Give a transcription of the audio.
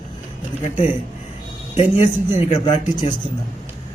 ఎందుకంటే 10 ఇయర్స్ నుంచి నేను ఇక్కడ ప్రాక్టీస్ చేస్తున్నా.